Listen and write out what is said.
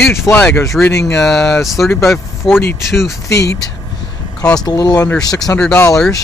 Huge flag. I was reading it's 30 by 42 feet. Cost a little under $600.